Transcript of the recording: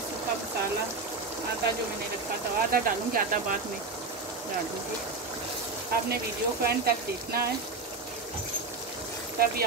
सूखा मसाला आधा जो मैंने रखा था आधा डालूँगी, आधा बाद में डालूँगी। आपने वीडियो को एंड तक देखना है तभी।